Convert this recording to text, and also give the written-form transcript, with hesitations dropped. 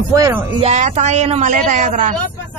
Fueron y ya estaba lleno de maletas allá atrás.